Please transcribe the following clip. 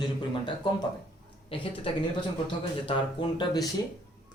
পরিমাণটা কম পাবে। এক্ষেত্রে তাকে নির্বাচন করতে হবে যে তার কোনটা বেশি।